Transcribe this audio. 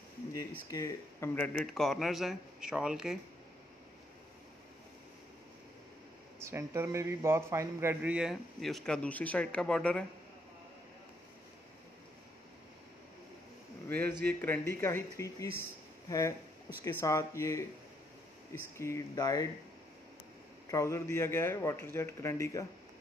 ये इसके embroidered corners हैं शॉल के। सेंटर में भी बहुत फाइन एम्ब्रॉयडरी है। ये उसका दूसरी साइड का बॉर्डर है। वेयर्स ये करंडी का ही 3 पीस है, उसके साथ ये इसकी डाइड ट्राउज़र दिया गया है वाटर जेट करंडी का।